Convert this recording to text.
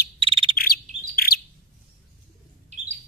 (no speech)